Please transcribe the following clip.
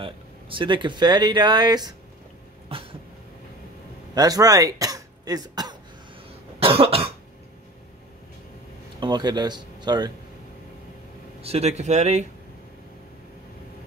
See the confetti, guys? That's right. It's I'm okay, guys. Sorry. See the confetti?